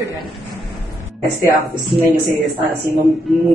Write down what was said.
Este año se está haciendo.